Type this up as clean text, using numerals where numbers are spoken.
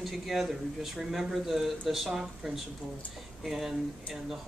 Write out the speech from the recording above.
Together. Just remember the sock principle and the